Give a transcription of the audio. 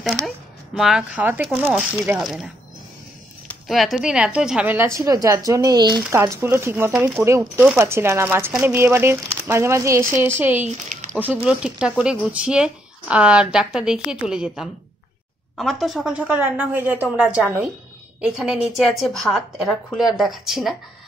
হয়, মা খাওয়াতে কোনো অসুবিধা হবে না। তো এতদিন এত ঝামেলা ছিল, যার জন্যে এই কাজগুলো ঠিকমতো আমি করে উঠতেও পারছিলাম না। মাঝখানে বিয়েবাড়ির মাঝে মাঝে এসে এসে এই ওষুধগুলো ঠিকঠাক করে গুছিয়ে আর ডাক্তার দেখিয়ে চলে যেতাম। আমার তো সকাল সকাল রান্না হয়ে যায়, তোমরা জানোই। এখানে নিচে আছে ভাত, এরা খুলে আর দেখাচ্ছি না।